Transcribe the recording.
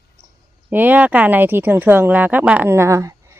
Thế cà này thì thường thường là các bạn.